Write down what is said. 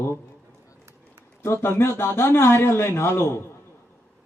તો તમે દાદાને હારે લઈને હાલો.